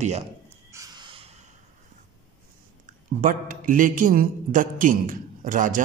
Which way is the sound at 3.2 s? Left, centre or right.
Right.